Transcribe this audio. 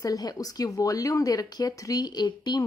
है उसकी वॉल्यूम दे रखी है 380।